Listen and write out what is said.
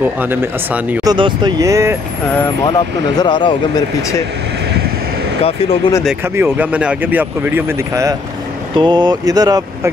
आने में आसानी हो। तो दोस्तों ये मॉल आपको नज़र आ रहा होगा मेरे पीछे, काफ़ी लोगों ने देखा भी होगा, मैंने आगे भी आपको वीडियो में दिखाया। तो इधर आप।